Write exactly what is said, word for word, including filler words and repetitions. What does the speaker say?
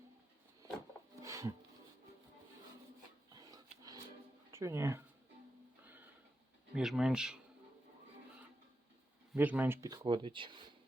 Чи ні? Більш-менш більш-менш підходить.